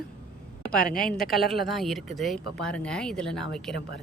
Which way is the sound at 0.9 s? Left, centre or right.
Left.